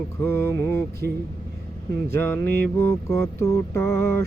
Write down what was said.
মুখোমুখি, জানিব কতটা।